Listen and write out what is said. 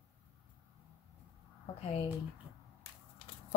Okay.